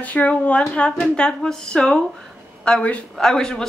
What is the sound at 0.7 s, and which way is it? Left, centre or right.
A woman's voice, centre.